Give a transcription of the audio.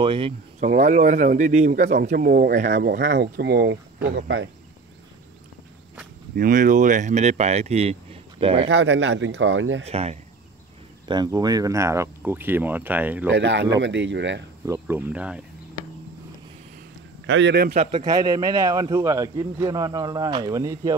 เอง 200 โลถนนดีๆมันก็2 ชั่วโมงไอ้หาบอก5-6 ชั่วโมงพวกก็ไป ยังไม่รู้เลย ไม่ได้ไปสักที แต่ มาเข้าทางด่านสิ่งของเนี่ย ใช่ แต่กูไม่มีปัญหาหรอกกูขี่มอเตอร์ไซค์หลบ แต่ด่านนั้นมันดีอยู่แล้ว หลบหลุมได้ ครับอย่าลืม subscribe ในไม่แน่ออนทัวร์กินเที่ยวนอนออนไลน์วันนี้เที่ยว